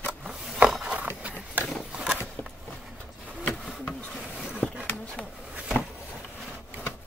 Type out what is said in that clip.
Lige styr på mig så.